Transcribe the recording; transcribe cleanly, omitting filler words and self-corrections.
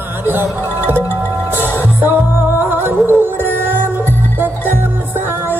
นี่ครับ สอนรามจะจำใส